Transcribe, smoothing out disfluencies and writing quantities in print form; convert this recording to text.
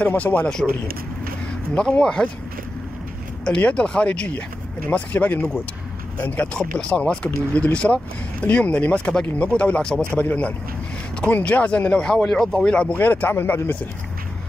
لو ما سواها لا شعوريا. رقم واحد، اليد الخارجية اللي ماسك فيها باقي المقود، يعني قاعد تخب الحصان وماسكه باليد اليسرى، اليمنى اللي ماسكه باقي المقود أو العكس، أو ماسكه باقي العنان، تكون جاهزة انه لو حاول يعض أو يلعب وغيره تتعامل معه بالمثل.